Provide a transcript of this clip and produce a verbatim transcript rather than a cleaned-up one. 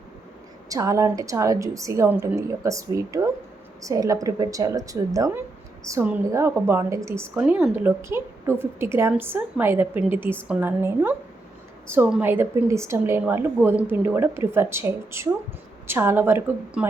చాలా అంటే చాలా జ్యూసీగా ఉంటుంది ఈ యొక్క స్వీటు. సో ఎలా ప్రిపేర్ చేయాలో చూద్దాం. సో ముందుగా ఒక బాండిల్ తీసుకొని అందులోకి two fifty grams మైదా పిండి తీసుకున్నాను నేను. సో మైదా పిండి ఇష్టం లేని వాళ్ళు గోధుమ పిండి కూడా ప్రిఫర్ చేయొచ్చు. చాలా వరకు.